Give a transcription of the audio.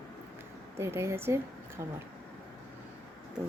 তো এটাই আছে খাবার। তো।